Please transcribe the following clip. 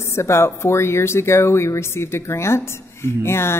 About 4 years ago, we received a grant, and